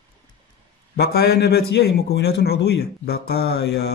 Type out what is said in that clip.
بقايا نباتية هي مكونات عضوية. بقايا.